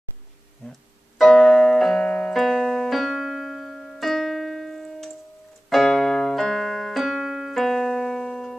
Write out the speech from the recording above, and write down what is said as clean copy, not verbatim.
Yeah.